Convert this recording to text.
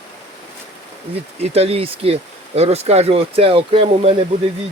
Від італійські розкажу, це окремо у мене буде відео.